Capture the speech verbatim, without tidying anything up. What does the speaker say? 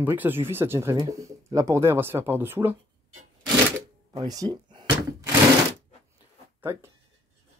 Une brique, ça suffit, ça tient très bien. L'apport d'air va se faire par-dessous, là. Par ici. Tac.